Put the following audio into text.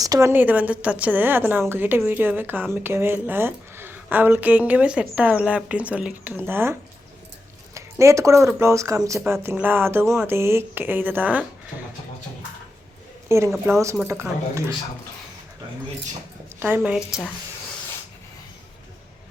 First வந்து இது வந்து தைச்சது. அதை நான் உங்ககிட்ட வீடியோவே காமிக்கவே இல்லை. அவளுக்கு எங்கேயுமே செட் ஆகலை அப்படின்னு சொல்லிக்கிட்டு இருந்தா. நேற்று கூட ஒரு ப்ளவுஸ் காமிச்சு பார்த்தீங்களா, அதுவும் அதே இதுதான். இருங்க, ப்ளவுஸ் மட்டும் காமி. டைம் ஆயிடுச்சா?